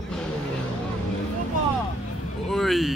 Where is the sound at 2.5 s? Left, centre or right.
Centre.